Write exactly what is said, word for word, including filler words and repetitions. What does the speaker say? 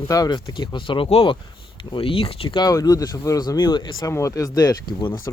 Кентаврів таких от сороковок. О, їх чекали люди, щоб ви розуміли, саме от СДшки, бо на.